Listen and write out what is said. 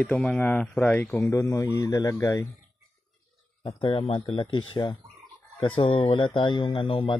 Ito mga fry, kung doon mo ilalagay, after a month, laki siya. Kaso wala tayong ano.